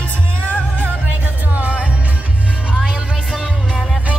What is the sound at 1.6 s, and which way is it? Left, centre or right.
Music, right.